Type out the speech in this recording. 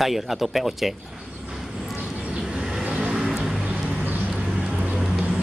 Cair atau POC.